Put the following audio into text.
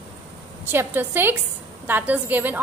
Chapter 6, that is given.